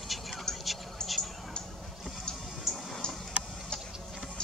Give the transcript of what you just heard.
Where'd you go? Where'd you go? Where'd you go?